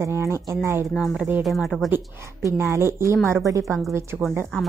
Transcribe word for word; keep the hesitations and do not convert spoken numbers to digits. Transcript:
എന്നായിരുന്നു അമൃതയുടെ മറുപടി. പിന്നാലെ ഈ മറുപടി പങ്കുവെച്ചുകൊണ്ട്.